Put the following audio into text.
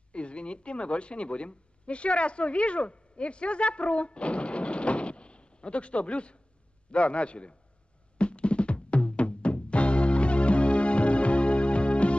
Извините, мы больше не будем. Еще раз увижу и все запру. Ну так что, блюз? Да, начали.